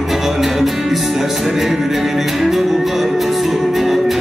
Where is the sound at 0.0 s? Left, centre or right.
Centre.